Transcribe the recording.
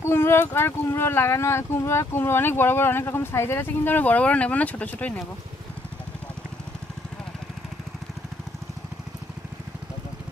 কুমড়ো আর কুমড়ো লাগানো, কুমড়ো আর কুমড়ো অনেক বড় বড় অনেক রকম সাইজের আছে, কিন্তু আমরা বড় বড় নেবো না, ছোট ছোটই নেবো।